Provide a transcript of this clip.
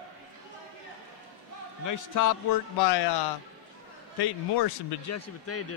Nice top work by Peyton Morrison, but Jesse Bethea did